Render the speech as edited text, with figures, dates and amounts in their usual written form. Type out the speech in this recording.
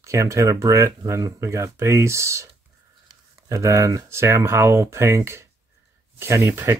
Cam Taylor-Britt, and then we got base. And then Sam Howell pink, Kenny Pickett.